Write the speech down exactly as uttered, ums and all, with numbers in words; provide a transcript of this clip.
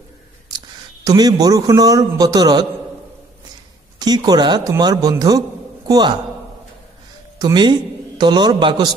তুমি বৰষুণৰ বতৰত কি কৰা তোমাৰ বন্ধুক কোৱা। তুমি তলৰ বাকচ।